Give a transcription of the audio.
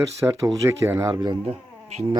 Sert olacak yani harbiden de. Şimdi.